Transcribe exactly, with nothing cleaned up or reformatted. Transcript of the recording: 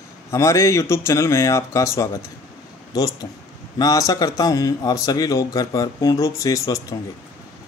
हमारे YouTube channel में आपका स्वागत है। दोस्तों, मैं आशा करता हूं आप सभी लोग घर पर पूर्ण रूप से स्वस्थ होंगे।